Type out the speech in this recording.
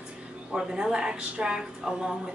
Or vanilla extract along with